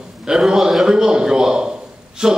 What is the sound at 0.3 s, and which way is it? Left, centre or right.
A man's voice, centre.